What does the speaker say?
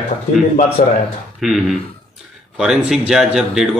था, 3 दिन बाद सर आया था। फॉरेंसिक जांच जब डेड।